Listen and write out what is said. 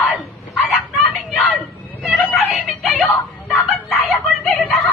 Anak namin yon! Pero tahimik kayo! Dapat liable kayo lahat!